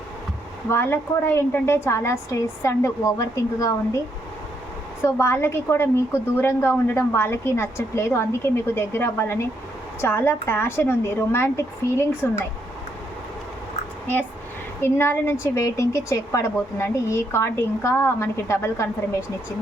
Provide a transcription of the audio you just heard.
వాళ్ళకు కూడా ఏంటంటే చాలా stress and over థింక్గా ఉంది. సో వాళ్ళకి కూడా మీకు దూరంగా ఉండడం వాళ్ళకి నచ్చట్లేదు. అందుకే మీకు దగ్గర అవ్వాలని చాలా ప్యాషన్ ఉంది, రొమాంటిక్ ఫీలింగ్స్ ఉన్నాయి. ఎస్, ఇన్నాళ్ళ నుంచి వెయిటింగ్కి చెక్ పడబోతుందండి. ఈ కార్డు ఇంకా మనకి డబల్ కన్ఫర్మేషన్ ఇచ్చింది.